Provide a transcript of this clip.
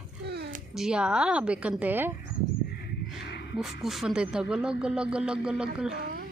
ಜಿಯಾ ಬೇಕಂತೆ. ಗುಫ್ ಗುಫ್ ಅಂತ ಐತೆ. ಗೊಲ್ಲ ಗೊಲ್ಲ ಗೊಲ್ಲ ಗೊಲ್ಲ ಗೊಲ್ಲ.